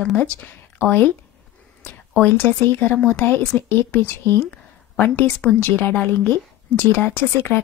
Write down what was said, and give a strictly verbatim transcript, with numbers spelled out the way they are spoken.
चम्मच oil. Oil जैसे ही गर्म होता है इसमें एक पिंच हींग, वन टीस्पून जीरा डालेंगे। जीरा अच्छे से क्रैक।